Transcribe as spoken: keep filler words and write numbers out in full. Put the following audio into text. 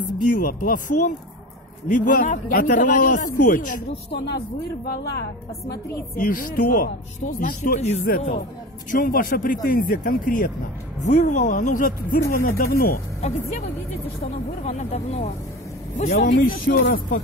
Разбила плафон, либо Она, я не оторвала говорю, разбила, скотч. Я говорю, что она вырвала. Посмотрите. И вырвала. Что? Что значит и что из что? Этого? В чем ваша претензия конкретно? Вырвала, оно уже вырвано давно. А где вы видите, что оно вырвано давно? Вы что, Я вам еще видите, что раз показываю.